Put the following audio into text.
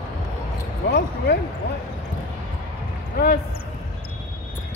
Well, go in. What? Press.